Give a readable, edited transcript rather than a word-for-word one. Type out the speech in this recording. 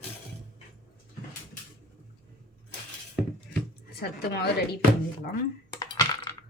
சத்து மாவு ரெடி பண்ணிடலாம்.